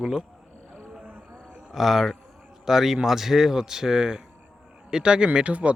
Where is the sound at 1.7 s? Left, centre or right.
Centre.